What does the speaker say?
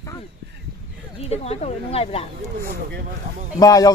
ꯖꯤꯗ ꯀꯃꯥꯏꯅ ꯇꯧꯔꯦ? ꯅꯨꯡꯉꯥꯏꯕ꯭ꯔꯥ? ꯃꯥ ꯌꯥꯎ꯫